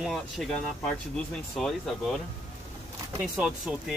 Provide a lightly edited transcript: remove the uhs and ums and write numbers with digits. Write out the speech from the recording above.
Vamos chegar na parte dos lençóis agora. Lençol de solteiro.